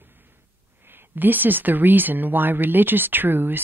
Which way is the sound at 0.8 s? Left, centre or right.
Right.